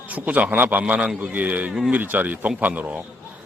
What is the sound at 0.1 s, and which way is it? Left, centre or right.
A man's voice, right.